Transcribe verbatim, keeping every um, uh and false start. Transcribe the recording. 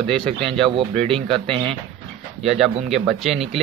देख सकते हैं जब वो ब्रीडिंग करते हैं या जब उनके बच्चे निकले।